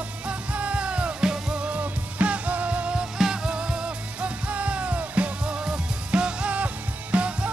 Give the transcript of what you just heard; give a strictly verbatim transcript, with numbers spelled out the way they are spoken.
Oh, oh, oh, oh, oh, oh, oh, oh, oh, oh, oh, oh.